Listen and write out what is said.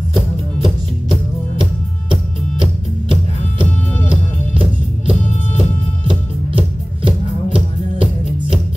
Follow where she goes. I think about her 'cause she knows it. I wanna let it take.